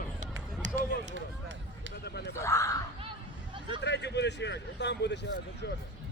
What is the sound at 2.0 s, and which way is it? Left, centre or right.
Speech, left.